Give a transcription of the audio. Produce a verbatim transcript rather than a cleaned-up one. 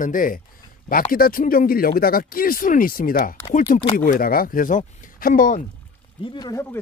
마키다 충전기를 여기다가 낄 수는 있습니다. 콜튼 뿌리고에다가. 그래서 한번 리뷰를 해보겠습니다.